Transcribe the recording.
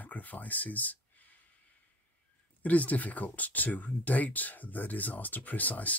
Sacrifices. It is difficult to date the disaster precisely.